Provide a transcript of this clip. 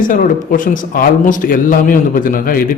சாரோட portions almost எல்லாமே வந்து பார்த்தீங்கன்னாக்கா எடிட்.